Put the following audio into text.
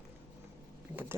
Буде.